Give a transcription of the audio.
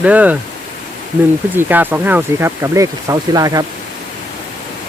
เด้อ1 พฤศจิกา 2564ครับ กับเลขเสาศิลาครับ